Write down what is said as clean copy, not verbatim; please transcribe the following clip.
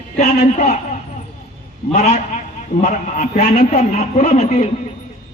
त्यानंतर नागपुरामधील.